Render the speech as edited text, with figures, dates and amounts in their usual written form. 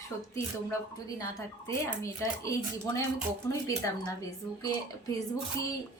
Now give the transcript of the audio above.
সত্যি তোমরা যদি না থাকতে আমি এটা এই জীবনে আমি কখনোই পেতাম না। ফেসবুকে।